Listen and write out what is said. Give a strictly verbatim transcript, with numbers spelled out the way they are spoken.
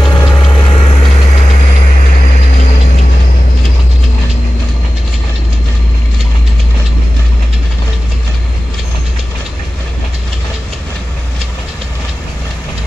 (no speech)